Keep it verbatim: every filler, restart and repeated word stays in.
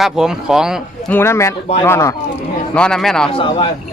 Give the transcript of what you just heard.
ครับผมของหมูนั่นแมนนอนเหรอนอนนั่นแม่นเหรอ